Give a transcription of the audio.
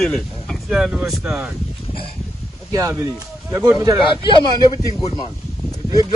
Feeling? Yeah, no star. I can't believe. You're good, my general? Yeah, man, everything good, man.